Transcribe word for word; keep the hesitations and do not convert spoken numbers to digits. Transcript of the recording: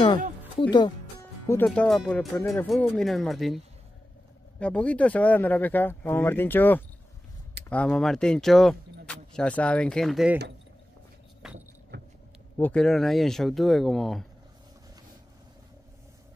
Justo, justo estaba por prender el fuego, miren Martín. De a poquito se va dando la pesca. Vamos, Martincho. Vamos, Martincho. Ya saben, gente. Búsquenlo ahí en YouTube como...